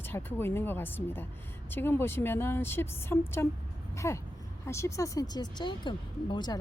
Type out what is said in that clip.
잘 크고 있는 것 같습니다. 지금 보시면은 13.8, 한 14cm 조금 모자라.